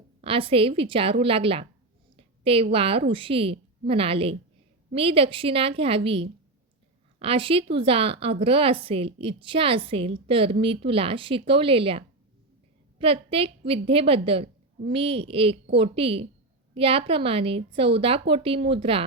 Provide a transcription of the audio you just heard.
असे विचारू लागला. तेव्हा ऋषी म्हणाले, मी दक्षिणा घ्यावी अशी तुझा आग्रह असेल, इच्छा असेल तर मी तुला शिकवलेल्या प्रत्येक विद्येबद्दल मी 1 कोटी याप्रमाणे 14 कोटी मुद्रा.